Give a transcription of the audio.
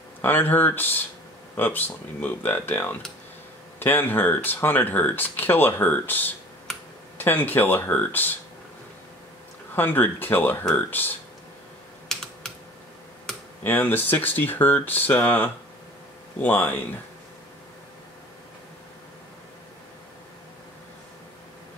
100 hertz. Oops, let me move that down. 10 hertz, 100 hertz, kilohertz, 10 kilohertz, 100 kilohertz, and the 60 hertz line.